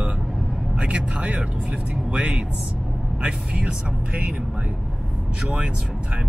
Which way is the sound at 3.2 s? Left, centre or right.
Right.